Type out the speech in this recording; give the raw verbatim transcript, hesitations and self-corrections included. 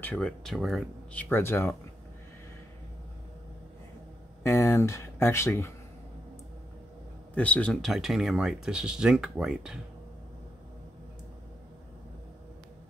To it to where it spreads out. And actually, this isn't titanium white, this is zinc white.